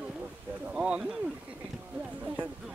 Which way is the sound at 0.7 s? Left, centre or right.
Centre.